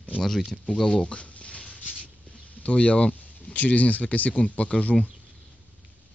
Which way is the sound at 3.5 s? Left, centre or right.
Left.